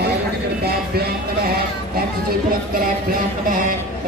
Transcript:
नमः। ओम शुचिपुरन्दराभ्यां नमः।